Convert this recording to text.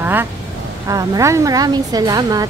Maraming maraming salamat.